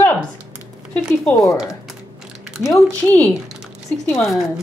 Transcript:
Cubs, 54. Yochi, 61.